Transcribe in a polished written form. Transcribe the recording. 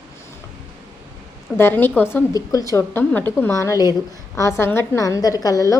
ధరణి కోసం దిక్కులు చూడటం మటుకు మానలేదు. ఆ సంఘటన అందరి కళ్ళలో.